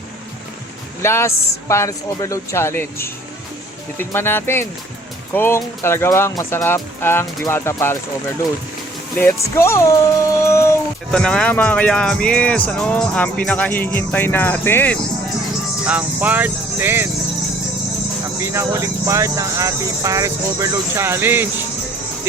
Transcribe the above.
Last Pares Overload Challenge. Titikman natin kung talaga bang masarap ang Diwata Pares Overload. Let's go! Ito na nga mga kayamis, ano, ang pinakahihintay natin. Ang part 10. Ang pinakahuling part ng ating Pares Overload Challenge.